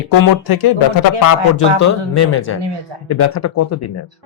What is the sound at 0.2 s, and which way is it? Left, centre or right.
Speech, left.